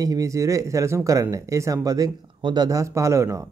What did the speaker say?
හිමින් සීරුවේ සැලසුම් කරන්න. ඒ සම්බන්ධයෙන් හොඳ අදහස් පහළ වෙනවා.